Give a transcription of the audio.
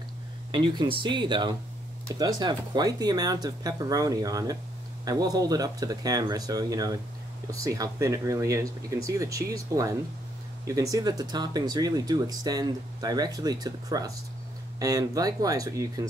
And you can see, though, it does have quite the amount of pepperoni on it. I will hold it up to the camera so, you know, you'll see how thin it really is. But you can see the cheese blend. You can see that the toppings really do extend directly to the crust. And likewise, what you can